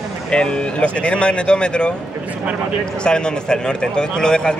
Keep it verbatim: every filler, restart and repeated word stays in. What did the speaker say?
El- los que tienen magnetómetro saben dónde está el norte, entonces tú lo dejas.